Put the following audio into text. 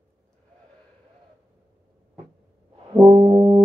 (no speech)